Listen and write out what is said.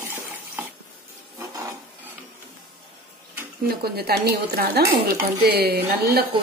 இன்னும் கொஞ்சம் தண்ணி ஊற்றினாதான் உங்களுக்கு வந்து நல்லா.